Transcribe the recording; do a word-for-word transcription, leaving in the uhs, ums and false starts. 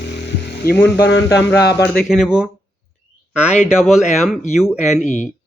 Immune বানানটা আমরা আবার দেখে নেব। I double M U N E.